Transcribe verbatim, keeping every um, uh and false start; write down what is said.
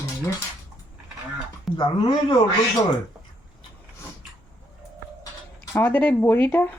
দারুণ হয়েছে ওরকম তবে। আমাদের এই বড়িটা।